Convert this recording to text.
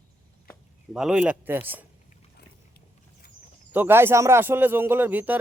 ভালোই লাগতে আছে। তো গাইস, আমরা আসলে জঙ্গলের ভিতরে।